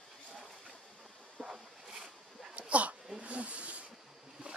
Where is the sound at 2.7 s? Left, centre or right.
Right.